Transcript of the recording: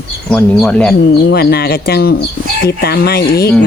งวดนี้งวดแรก งวดหน้าก็จังติดตามใหม่อีก